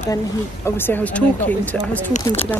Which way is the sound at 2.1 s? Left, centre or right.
Left.